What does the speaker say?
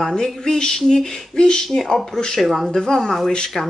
Wiśni. Wiśnie opruszyłam dwoma łyżkami.